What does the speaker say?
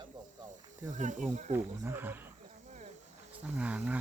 เที่ยวเห็นองค์ปู่นะคะ สง่างาม